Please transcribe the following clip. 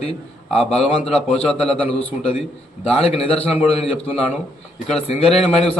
ఆ భగవంతుడు ఆ పోచవతల్లి అతను చూసుకుంటుంది. దానికి నిదర్శనం కూడా నేను చెప్తున్నాను. ఇక్కడ సింగరేణి మైనింగ్.